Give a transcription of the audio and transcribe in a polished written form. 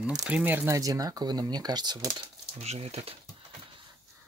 Ну, примерно одинаково, но мне кажется, вот уже этот.